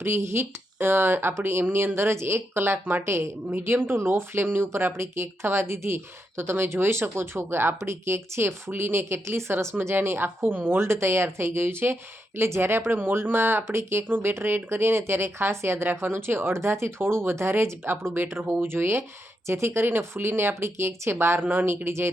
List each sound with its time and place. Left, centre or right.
0.0 s a woman's voice: right
3.5 s speech: right
9.9 s a woman's voice: right
21.4 s a woman's voice: right